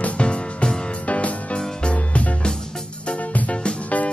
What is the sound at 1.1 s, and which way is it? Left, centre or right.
Music, left.